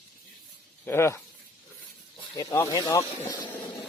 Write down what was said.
เฮ็ดออก เฮ็ดออก